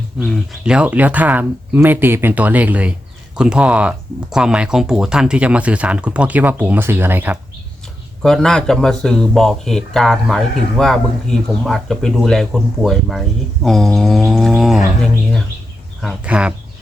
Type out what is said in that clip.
อืมแล้วถ้าไม่ตีเป็นตัวเลขเลย คุณพ่อความหมายของปู่ท่านที่จะมาสื่อสาร คุณพ่อคิดว่าปู่มาสื่ออะไรครับ ก็น่าจะมาสื่อบอกเหตุการณ์หมายถึงว่าบางทีผมอาจจะไปดูแลคนป่วยไหม อ๋อ อย่างนี้นะครับ ครับ